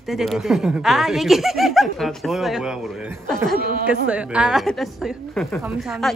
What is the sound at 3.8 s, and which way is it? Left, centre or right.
Speech, centre.